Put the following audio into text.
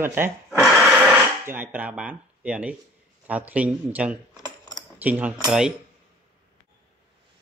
ប៉ុន្តែយើងអាចប្រើបានពីអានេះការធ្លីងអញ្ចឹងជីងខាងត្រី។